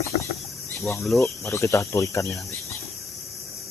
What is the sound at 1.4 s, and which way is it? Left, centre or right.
Speech, left.